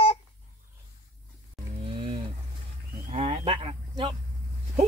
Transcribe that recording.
Ừ. Hai, ba, nhŏm.